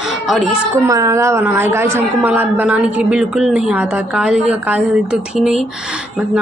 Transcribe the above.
और इसको माला बनाना है। गाइस हमको माला बनाने के लिए बिल्कुल नहीं आता, कागज तो थी नहीं, मतलब।